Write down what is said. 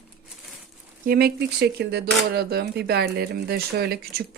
Yemeklik şekilde doğradığım biberlerimi de şöyle küçük